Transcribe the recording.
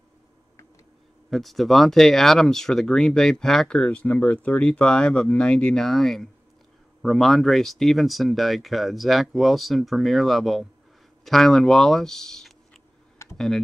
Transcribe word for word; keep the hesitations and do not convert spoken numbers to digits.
It's Davante Adams for the Green Bay Packers, number thirty-five of ninety-nine. Rhamondre Stevenson die cut. Zach Wilson, premier level. Tylan Wallace. And a